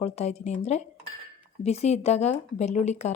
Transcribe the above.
ಇದ್ದೀನಿ ಅಂದರೆ, ಬಿಸಿ ಇದ್ದಾಗ ಬೆಳ್ಳುಳ್ಳಿ ಖಾರ.